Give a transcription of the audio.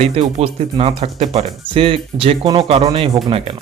বাড়িতে উপস্থিত না থাকতে পারেন, সে যে কোনো কারণেই হোক না কেন।